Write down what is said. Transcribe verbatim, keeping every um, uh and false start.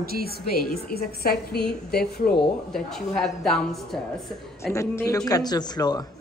This vase is exactly the floor that you have downstairs. And But look at the floor.